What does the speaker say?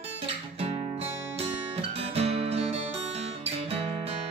(no speech)